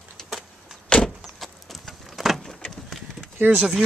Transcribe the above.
Here's a view.